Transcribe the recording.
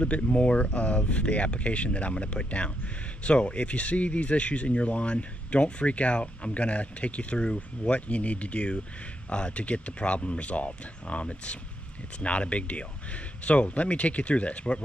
Bit more of the application that I'm going to put down. So if you see these issues in your lawn, don't freak out. I'm going to take you through what you need to do to get the problem resolved. It's not a big deal. So let me take you through this. What